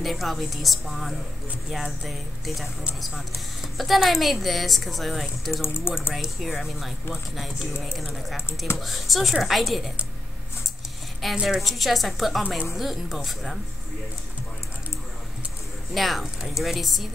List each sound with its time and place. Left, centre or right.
0.0 s a woman's voice: centre
3.7 s a woman's voice: centre
5.6 s speech: left
6.1 s a woman's voice: centre
11.4 s a woman's voice: centre
15.9 s a woman's voice: centre